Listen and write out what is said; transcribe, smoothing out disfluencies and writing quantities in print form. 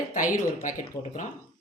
தயிர் ஒரு பாக்கெட் போட்டுக்கிறோம்.